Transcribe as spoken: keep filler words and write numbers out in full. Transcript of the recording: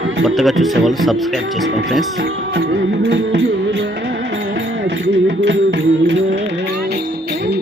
కొత్తగా చూసే వాళ్ళు సబ్స్క్రైబ్ చేసుకోండి ఫ్రెండ్స్.